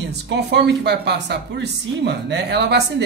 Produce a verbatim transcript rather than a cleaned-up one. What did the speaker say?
Conforme que vai passar por cima, né, ela vai acender.